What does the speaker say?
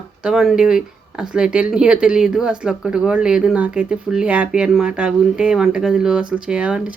మొత్తం అండి అసలు ఎటు వెళ్ళినాయో తెలియదు, అసలు ఒక్కటి కూడా లేదు. నాకైతే ఫుల్ హ్యాపీ అనమాట. అవి ఉంటే వంటగదిలో అసలు చేయాలంటే.